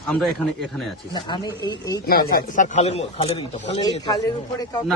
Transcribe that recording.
আমরা এখানে আছি। না, আমি এই খালে আছি। স্যার, খালের এই খালের উপরে কাউকে।